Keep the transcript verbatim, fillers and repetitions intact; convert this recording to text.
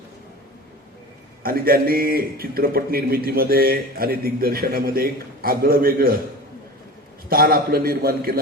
आणि ज्यांनी चित्रपट निर्मितीमध्ये आणि दिग्दर्शनामध्ये एक आगळं वेगळं स्थान आपलं निर्माण केलं.